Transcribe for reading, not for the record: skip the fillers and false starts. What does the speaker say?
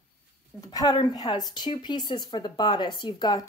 The pattern has two pieces for the bodice. You've got